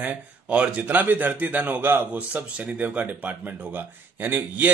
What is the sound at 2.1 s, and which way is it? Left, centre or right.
Speech, right.